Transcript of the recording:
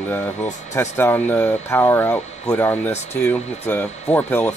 We'll test on the power output on this too. It's a 4-pill with